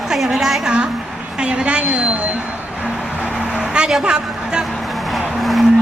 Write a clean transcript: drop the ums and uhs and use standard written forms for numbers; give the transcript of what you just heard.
ใครยังไม่ได้คะใครยังไม่ได้เอ่ย อ่ะเดี๋ยวพับจะ